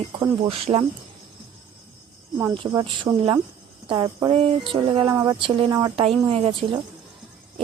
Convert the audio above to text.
অনেকক্ষণ বসলাম, মন্ত্রপাঠ শুনলাম, তারপরে চলে গেলাম। আবার ছেলে নেওয়ার টাইম হয়ে গেছিলো।